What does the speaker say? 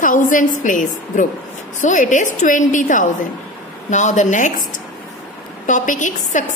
Thousands place group. So it is 20,000. Now the next topic is